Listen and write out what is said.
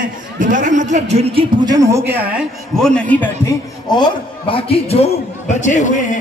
दोबारा मतलब जिनकी पूजन हो गया है वो नहीं बैठे, और बाकी जो बचे हुए हैं।